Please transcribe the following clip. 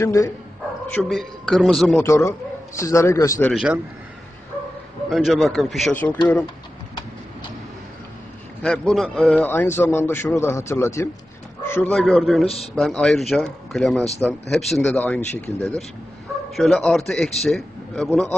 Şimdi şu bir kırmızı motoru sizlere göstereceğim. Önce bakın fişe sokuyorum. Bunu aynı zamanda şunu da hatırlatayım. Şurada gördüğünüz, ben ayrıca Klemens'ten, hepsinde de aynı şekildedir. Şöyle artı eksi, bunu